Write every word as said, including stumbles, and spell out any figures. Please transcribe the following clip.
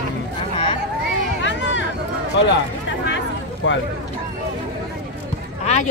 Ajá. Hola. ¿Cuál? Ah, yo.